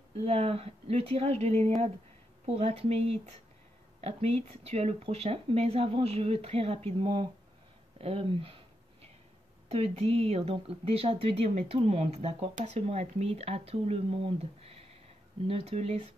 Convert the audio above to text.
Le tirage de l'Ennéade pour Atméite. Atméite, tu es le prochain, mais avant, je veux très rapidement te dire, donc déjà te dire, mais tout le monde, d'accord, pas seulement Atméite, à tout le monde, ne te laisse